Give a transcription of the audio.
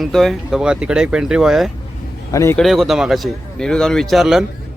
सांगतोय तो बघा, तिकडे एक पेंट्री बॉय आहे आणि इकडे एक होता मागाशी. नीरू जाऊन विचारलं.